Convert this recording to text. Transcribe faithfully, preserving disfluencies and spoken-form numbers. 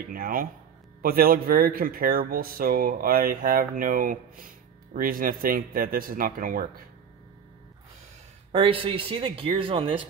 Now, but they look very comparable, so I have no reason to think that this is not gonna work. All right, so you see the gears on this.